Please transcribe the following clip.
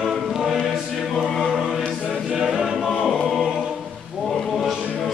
Еси, Богородице Дево, воплощенную.